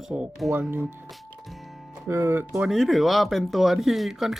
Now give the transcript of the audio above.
โหกลัวจริง คือตัวนี้ถือว่าเป็นตัวที่ค่อน